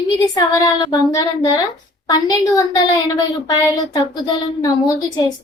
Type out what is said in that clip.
8 సవరాల బంగారం ధర 1280 రూపాయలు తగ్గుదలను నమోదు చేసింది.